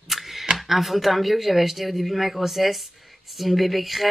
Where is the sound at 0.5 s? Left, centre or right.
Centre.